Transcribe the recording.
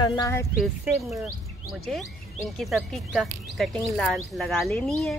करना है, फिर से मुझे इनकी सबकी कटिंग लगा लेनी है।